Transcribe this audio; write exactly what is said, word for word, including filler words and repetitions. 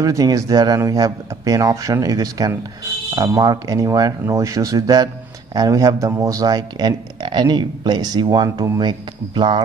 Everything is there, and we have a pen option. You guys can uh, mark anywhere, no issues with that. And we have the mosaic, and any place you want to make blur.